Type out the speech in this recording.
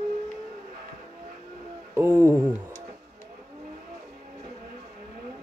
Oh.